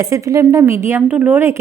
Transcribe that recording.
গ্যাসের ফ্লেমটা medium to low রেখে।